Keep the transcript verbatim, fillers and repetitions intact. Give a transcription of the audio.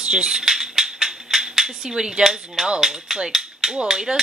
Just to see what he does know. It's like, whoa, he does.